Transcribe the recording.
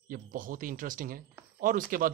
ये बहुत ही इंटरेस्टिंग है। और उसके बाद।